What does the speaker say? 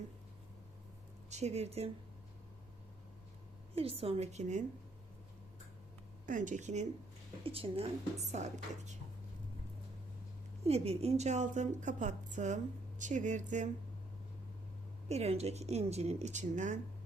Çevirdim. Bir sonrakinin öncekinin içinden sabitledik. Yine bir inci aldım, kapattım, çevirdim. Bir önceki incinin içinden.